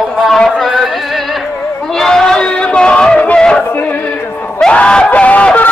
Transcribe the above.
Maryi, nie.